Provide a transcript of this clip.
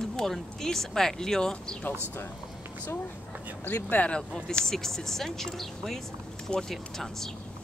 War and Peace by Leo Tolstoy. So, the barrel of the 16th century weighs 40 tons.